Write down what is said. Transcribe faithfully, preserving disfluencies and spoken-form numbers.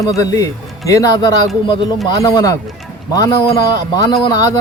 ಧರ್ಮದಲ್ಲಿ ಏನಾದರಾಗು ಮೊದಲು ಮಾನವನಾಗು, ಮಾನವನ ಮಾನವನಾದ.